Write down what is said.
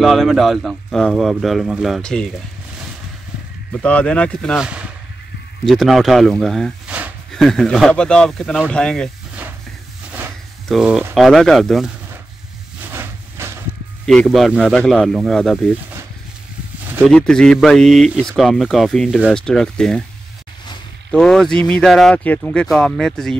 लाले में डालता हूँ। आहो, आप डालो, मैं खिला। ठीक है, बता देना कितना। जितना उठा लूँगा है। क्या पता आप कितना उठाएंगे। तो आधा कर दो ना, एक बार में आधा खिला लूँगा, आधा फिर। तो जी तजीब भाई इस काम में काफ़ी इंटरेस्ट रखते हैं। तो ज़मींदारा खेतों के काम में तजीब।